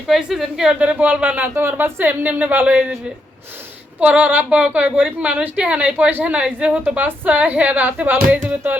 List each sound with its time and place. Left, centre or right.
0.1 s a woman's voice: centre
0.8 s a woman's voice: right
1.5 s speech: right
4.0 s a woman's voice: right